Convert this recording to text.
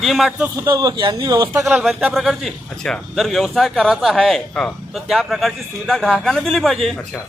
D मार्टचं सुद्धा यांनी व्यवस्था करायला पाहिजे त्या प्रकारची. जर व्यवसाय करायचा आहे तर त्या प्रकारची सुविधा ग्राहकांना दिली पाहिजे.